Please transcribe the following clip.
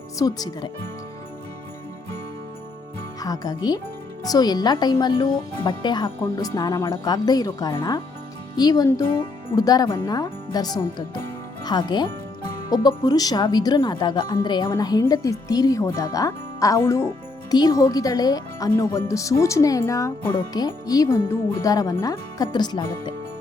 ಸೂಚಿಸಿದ್ದಾರೆ. ಹಾಗಾಗಿ ಎಲ್ಲ ಟೈಮಲ್ಲೂ ಬಟ್ಟೆ ಹಾಕ್ಕೊಂಡು ಸ್ನಾನ ಮಾಡೋಕ್ಕಾಗದೇ ಇರೋ ಕಾರಣ ಈ ಒಂದು ಉಡ್ದಾರವನ್ನು ಧರಿಸುವಂಥದ್ದು. ಹಾಗೆ ಒಬ್ಬ ಪುರುಷ ವಿದುರನಾದಾಗ, ಅಂದರೆ ಅವನ ಹೆಂಡತಿ ತೀರಿ ಹೋದಾಗ, ಅವಳು ತೀರಿ ಹೋಗಿದ್ದಾಳೆ ಅನ್ನೋ ಒಂದು ಸೂಚನೆಯನ್ನು ಕೊಡೋಕೆ ಈ ಒಂದು ಉಡ್ದಾರವನ್ನು ಕತ್ತರಿಸಲಾಗುತ್ತೆ.